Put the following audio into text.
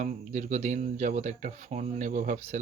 দীর্ঘদিন যাবত একটা ফোন নেব ভাবছিলাম।